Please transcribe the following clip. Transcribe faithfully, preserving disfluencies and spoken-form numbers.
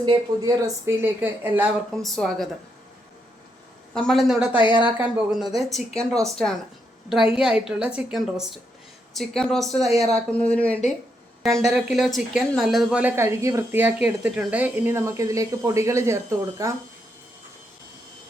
പുതിയ റെസിപ്പിയിലേക്ക് എല്ലാവർക്കും സ്വാഗതം. നമ്മളിന്നിവിടെ തയ്യാറാക്കാൻ പോകുന്നത് ചിക്കൻ റോസ്റ്റാണ്. ഡ്രൈ ആയിട്ടുള്ള chicken roast. Chicken roast തയ്യാറാക്കുന്നതിന് വേണ്ടി രണ്ടര കിലോ ചിക്കൻ നല്ലതുപോലെ കഴുകി വൃത്തിയാക്കി എടുത്തിട്ടുണ്ട്. ഇനി നമുക്കിതിലേക്ക് പൊടികൾ ചേർത്ത് കൊടുക്കാം.